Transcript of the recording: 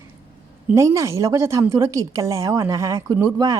ไหนๆเราก็จะทำธุรกิจกันแล้วอะนะคะคุณนุชว่า